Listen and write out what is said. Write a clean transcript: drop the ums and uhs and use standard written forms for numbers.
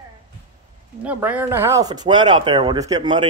No, bring her in the house. It's wet out there. We'll just get muddy.